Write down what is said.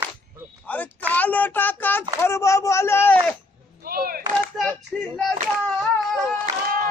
আরে কালো টাকা ধরবো বলে পেতেছিলে।